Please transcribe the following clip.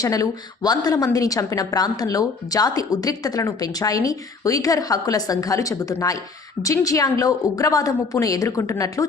వందల మందిని చంపిన ప్రాంతంలో జాతి ఉద్రిక్తతలను పెంచాయని ఉయ్ఘర్ హక్కుల సంఘాలు చెబుతున్నాయి. జిన్జియాంగ్లో ఉగ్రవాద ముప్పును ఎదుర్కొంటున్నట్లు